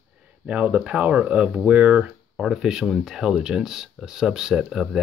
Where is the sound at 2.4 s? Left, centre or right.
Centre.